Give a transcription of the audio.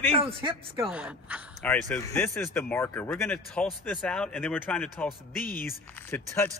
Those hips going. All right, so this is the marker. We're gonna toss this out, and then we're trying to toss these to touch.